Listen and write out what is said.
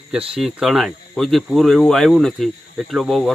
કે સિંહ તણાય. કોઈ દી પૂર એવું આવ્યું નથી, એટલો બહુ.